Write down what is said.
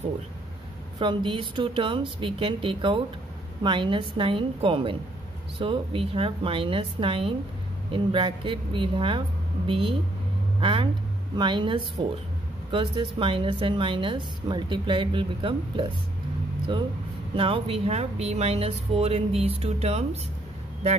4. From these two terms we can take out minus 9 common. So we have minus 9, in bracket we'll have b and minus 4, because this minus and minus multiplied will become plus. So now we have b minus 4 in these two terms, that